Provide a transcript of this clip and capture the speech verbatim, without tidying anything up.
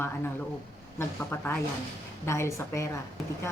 Ng loob, nagpapatayan dahil sa pera. Politika.